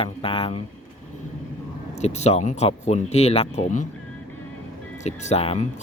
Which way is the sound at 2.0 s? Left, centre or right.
Left.